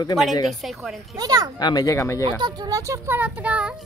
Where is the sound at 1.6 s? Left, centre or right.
Left.